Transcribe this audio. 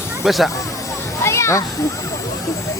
Biasa. Hah?